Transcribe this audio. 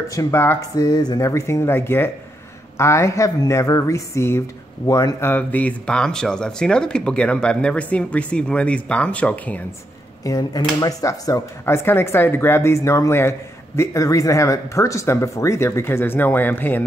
Boxes and everything that I get, I have never received one of these Bombshells. I've seen other people get them, but I've never received one of these Bombshell cans in any of my stuff. So I was kind of excited to grab these. Normally, the reason I haven't purchased them before either, because there's no way I'm paying